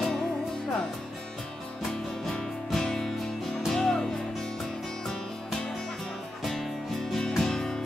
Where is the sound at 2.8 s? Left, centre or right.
Centre.